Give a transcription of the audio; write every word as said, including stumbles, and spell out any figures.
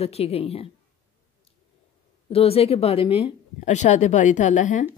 रखी गई हैं। रोज़े के बारे में इरशाद बारी ताला है।